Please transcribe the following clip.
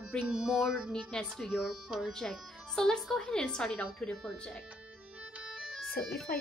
Bring more neatness to your project. So let's go ahead and start it out to the project. So if I